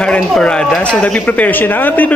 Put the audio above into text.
Karen Parada. So, nagpe-prepare siya na.